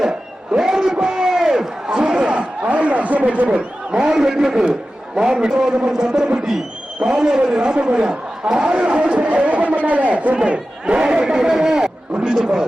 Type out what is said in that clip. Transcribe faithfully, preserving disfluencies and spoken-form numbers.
ஓடிப்போ. Super super super. மாடு வெற்றி பெற்றது. மாடு வெற்றி. சத்திரப்பட்டி காளியாவதி ராமபையா. ஓபன் பண்ணாத. சூப்பர்.